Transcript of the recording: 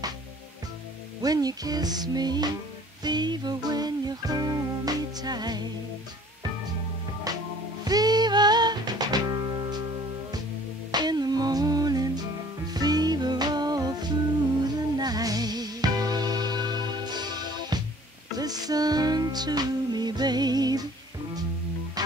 When you kiss me, fever when you hold me tight. Fever in the morning, fever all through the night. Listen to me, baby.